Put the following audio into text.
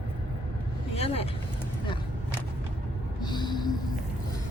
อย่างเงี้ยแหละ เนี่ย